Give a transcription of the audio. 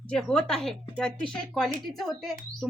जे होत आहे ते अतिशय क्वालिटीचं होते.